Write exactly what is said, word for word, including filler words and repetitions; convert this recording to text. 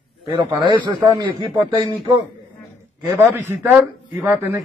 Pero para eso está mi equipo técnico que va a visitar y va a tener.